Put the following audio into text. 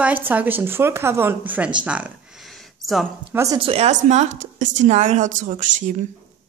Ich zeige euch den Full Cover und einen French Nagel. So, was ihr zuerst macht, ist die Nagelhaut zurückschieben.